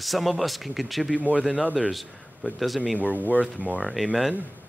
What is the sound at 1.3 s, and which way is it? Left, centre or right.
Speech, right.